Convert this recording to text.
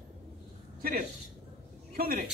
ཚེ་རེད། ཤོང་གི་རེད།